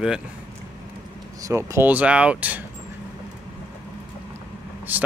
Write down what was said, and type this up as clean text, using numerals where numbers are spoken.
It. So it pulls out.